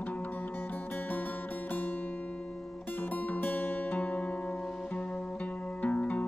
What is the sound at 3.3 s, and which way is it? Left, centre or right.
Music, left.